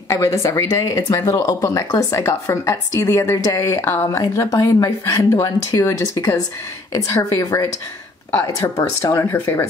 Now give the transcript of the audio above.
I wear this every day. It's my little opal necklace I got from Etsy the other day. I ended up buying my friend one too, just because it's her favorite. It's her birthstone and her favorite.